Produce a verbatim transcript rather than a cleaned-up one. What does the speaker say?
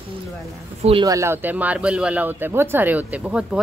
फूल वाला। फूल वाला होता है, मार्बल वाला होता है, बहुत सारे होते हैं, बहुत बहुत।